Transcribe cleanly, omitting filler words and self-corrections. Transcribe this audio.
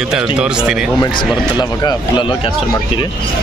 ಅದನ್ನ ತೋರಿಸ್ತೀನಿ. ಮೂಮೆಂಟ್ಸ್ ಬರುತ್ತಲ್ಲ, ಅವಾಗ ಫುಲ್ಲಲ್ಲೂ ಕ್ಯಾಪ್ಚರ್ ಮಾಡ್ತೀವಿ.